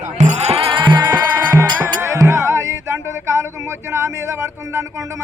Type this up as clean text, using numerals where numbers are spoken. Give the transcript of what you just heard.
ఈ దండుది కాలు దుమ్మొచ్చి నా మీద పడుతుంది అనుకోండు.